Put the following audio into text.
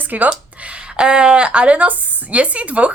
Ale no, jest ich dwóch.